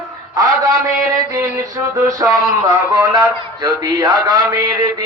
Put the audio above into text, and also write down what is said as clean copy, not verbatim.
আগামীর দিন শুধু সম্ভাবনার, যদি আগামীর।